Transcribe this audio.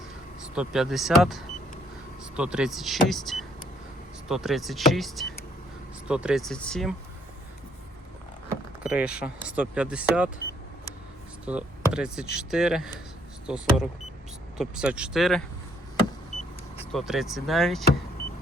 150, 136, 136, 137, криша 150, 134, 140, 154, 139.